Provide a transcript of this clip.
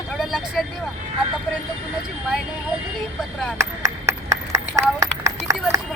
एवढं लक्षात ठेवा. आतापर्यंत कुणाची माय नाही हळदी हे पत्र आलं. किती वर्ष?